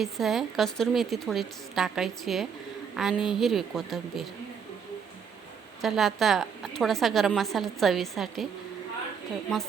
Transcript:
आहे. कस्तुरी मेथी थोडी टाकायची आहे आणि हिरवी कोथिंबीर. चला, आता थोडासा गरम मसाला चवीसाठी. तर मस्त.